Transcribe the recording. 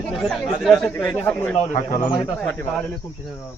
तिथल्या शेतकऱ्यांनी हाकलून लावले. माहित असेल तिथं आलेले तुमचे.